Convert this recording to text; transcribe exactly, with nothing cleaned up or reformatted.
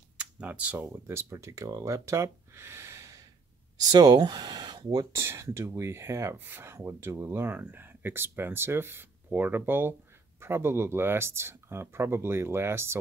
Not so with this particular laptop. So what do we have? What do we learn? Expensive, portable, probably lasts, uh, probably lasts a